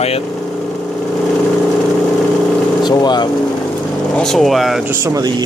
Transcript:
It. So also just some of the